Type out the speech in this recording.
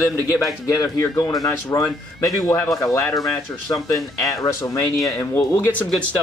Them to get back together here, go on a nice run. Maybe we'll have like a ladder match or something at WrestleMania, and we'll get some good stuff.